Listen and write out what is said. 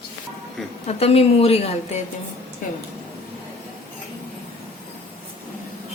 आता मी मोहरी घालते ते. हे बघा.